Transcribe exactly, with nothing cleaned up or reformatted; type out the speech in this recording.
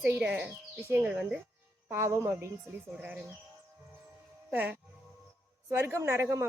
செய்கிற விஷயங்கள் வந்து பாவம் அப்படின்னு சொல்லி சொல்கிறாருங்க. இப்போ ஸ்வர்க்கம் நரகம்.